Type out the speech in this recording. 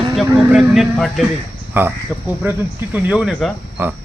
त्या कोपऱ्यात नेट फाटलेले. त्या कोपऱ्यातून तिथून येऊ नका.